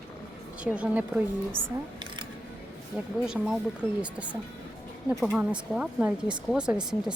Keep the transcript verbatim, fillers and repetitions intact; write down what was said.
Чи вже не проївся, якби вже мав би проїстися. Непоганий склад, навіть віскоза.